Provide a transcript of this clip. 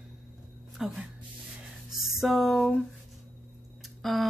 Okay, so.